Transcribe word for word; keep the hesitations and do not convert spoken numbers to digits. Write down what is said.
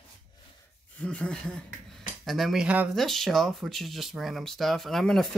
And then we have this shelf, which is just random stuff. And I'm gonna fill